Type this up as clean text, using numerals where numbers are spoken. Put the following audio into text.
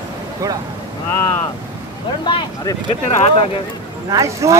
थोड़ा। हाँ। अरे फिर तेरा हाथ आ गया। नाइस।